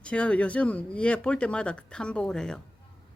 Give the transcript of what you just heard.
제가 요즘 얘 볼 때마다 탐복을 해요.